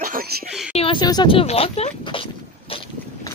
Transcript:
You want to say what's up to the vlog then?